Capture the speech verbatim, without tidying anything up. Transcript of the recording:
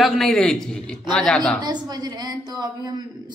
लग नहीं रही थी इतना ज्यादा। दस बज रहे हैं तो अभी हम।